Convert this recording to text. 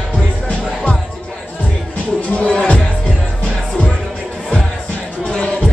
Black magic agitate, put you in a casket and fast away to make you fast. Like.